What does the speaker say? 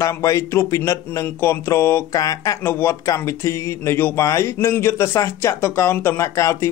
ដើម្បីត្រួតពិនិត្យនិងគាំទ្រការអនុវត្តកម្មវិធីនយោបាយនិងយុទ្ធសាស្ត្រចតុកោណដំណាក់កាលទី។